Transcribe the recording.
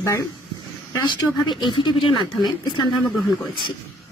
রাষ্ট্রীয়ভাবে এফিডেভিটের মাধ্যমে ইসলাম ধর্ম গ্রহণ করেছি।